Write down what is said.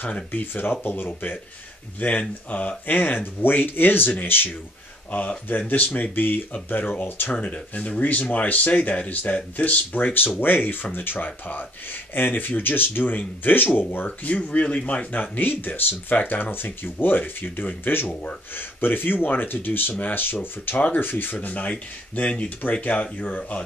Kind of beef it up a little bit, then and weight is an issue, then this may be a better alternative. And the reason why I say that is that this breaks away from the tripod. And if you're just doing visual work, you really might not need this. In fact, I don't think you would if you're doing visual work. But if you wanted to do some astrophotography for the night, then you'd break out your